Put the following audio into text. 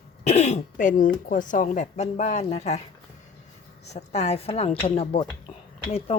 เป็นครัวซองแบบบ้านๆนะคะ สไตล์ฝรั่งชนบท ไม่ต้อง